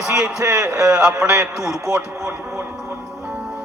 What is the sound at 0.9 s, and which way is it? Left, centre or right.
Speech, centre.